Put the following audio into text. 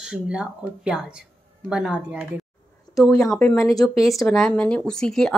शिमला और प्याज बना दिया है। देखो तो यहाँ पे मैंने जो पेस्ट बनाया मैंने उसी के।